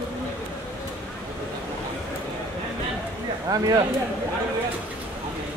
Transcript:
Ma'am here.